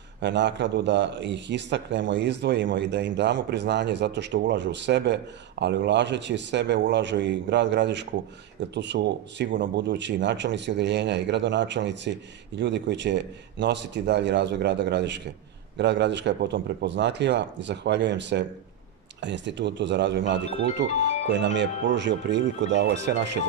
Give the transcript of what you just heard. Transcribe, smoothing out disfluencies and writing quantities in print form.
Nakladu da ih istaknemo i izdvojimo i da im damo priznanje zato što ulažu u sebe, ali ulažeći u sebe ulažu i grad Gradišku, jer tu su sigurno budući načelnici odeljenja i gradonačelnici i ljudi koji će nositi dalji razvoj grada Gradiške. Grad Gradiška je potom prepoznatljiva i zahvaljujem se Institutu za razvoj mladih Kultu koji nam je pružio priliku da ovo sve naše